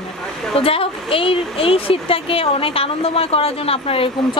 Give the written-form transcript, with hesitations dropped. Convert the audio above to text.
তো যাই হোক, এই শীতটাকে অনেক আনন্দময় করার জন্য আপনারা এরকম।